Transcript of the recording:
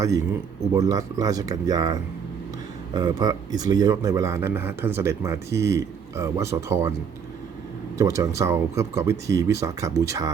หญิงอุบลรัตนราชกัญญา พระอิสริยยศในเวลานั้นนะฮะท่านเสด็จมาที่วัดโสธร จังหวัดฉะเชิงเทราเพื่อประกอบพิธีวิสาขบูชา